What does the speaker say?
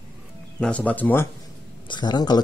Nah sobat semua, sekarang kalau